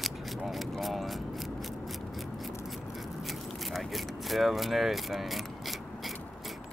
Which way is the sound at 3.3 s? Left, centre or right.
Centre.